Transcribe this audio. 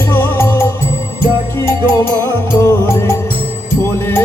ডাকি গো মা তোরে কোলে।